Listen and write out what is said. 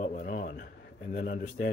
What went on, and then understanding.